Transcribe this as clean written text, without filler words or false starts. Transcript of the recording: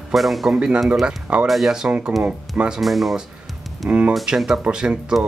Fueron combinándolas. Ahora ya son como más o menos un 80%